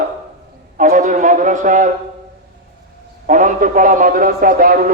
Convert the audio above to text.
আমাদের মাদ্রাসার অনন্তপাড়া মাদ্রাসা দারুল।